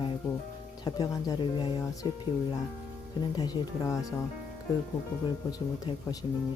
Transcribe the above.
말고 잡혀간 자를 위하여 슬피 울라. 그는 다시 돌아와서 그 고국을 보지 못할 것임이니라.